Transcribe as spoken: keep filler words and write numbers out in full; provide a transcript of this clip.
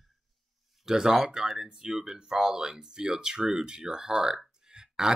Does all guidance you have been following feel true to your heart? At